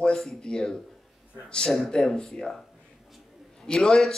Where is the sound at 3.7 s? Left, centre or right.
Centre.